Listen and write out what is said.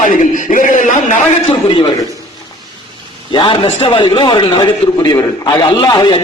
இவர்கள் எல்லாம் நரகத்திற்குரியவர்கள். யார் நஷ்டவாளிகளோ அவர்கள் நரகத்திற்குரியவர்கள். ஆக அல்லாஹ்வை.